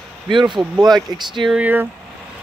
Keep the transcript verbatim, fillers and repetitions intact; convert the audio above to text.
Beautiful black exterior.